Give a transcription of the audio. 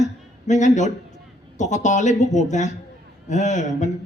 ไม่งั้นเดี๋ยว กกตเล่นพวกผมนะ เออมัน